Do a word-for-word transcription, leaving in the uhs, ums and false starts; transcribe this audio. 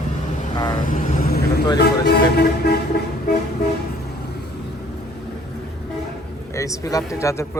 আর এটা তৈরি করেছে দেখুন। এই স্পিলারটি যাদের।